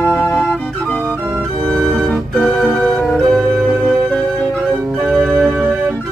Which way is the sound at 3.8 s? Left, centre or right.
Right.